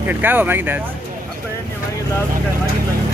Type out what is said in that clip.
शेट, काय भाव मागितलं आज? आता यांनी मागितलं, अजून काय मागितलं नाही.